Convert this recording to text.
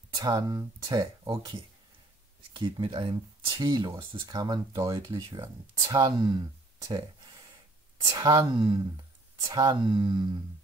Tante. Okay. Es geht mit einem T los, das kann man deutlich hören. Tante. Tan. Tan.